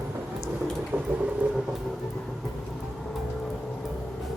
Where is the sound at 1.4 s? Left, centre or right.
Centre.